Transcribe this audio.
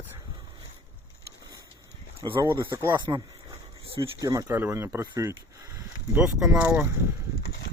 Заводиться класно, свічки накалювання працюють досконало.